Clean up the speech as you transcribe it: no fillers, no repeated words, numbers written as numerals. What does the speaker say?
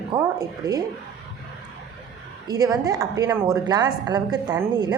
இருக்கும். இப்படி இது வந்து அப்படியே நம்ம ஒரு கிளாஸ் அளவுக்கு தண்ணியில்.